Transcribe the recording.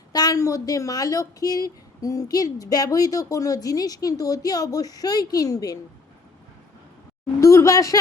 তার মধ্যে মা লক্ষ্মীর ব্যবহৃত কোনো জিনিস কিন্তু অতি অবশ্যই কিনবেন। দুর্বাসা।